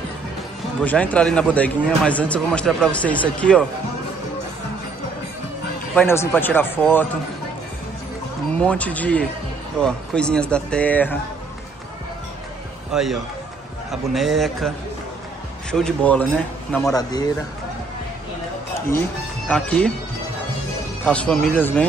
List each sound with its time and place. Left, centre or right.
0.8 s speech: centre
5.9 s speech: centre
8.5 s speech: centre
12.9 s speech: centre
15.7 s a man's voice: centre
18.9 s speech: centre
21.0 s speech: centre